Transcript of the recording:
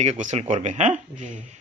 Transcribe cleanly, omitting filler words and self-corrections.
দিকে গোসল করবে। হ্যাঁ। জি।